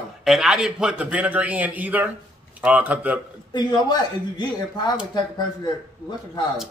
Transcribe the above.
And I didn't put the vinegar in either. Cause the You know what? If you did, it probably take a person that what's it called?